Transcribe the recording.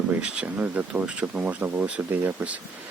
Вище. Ну і для того, щоб можна було сюди якось.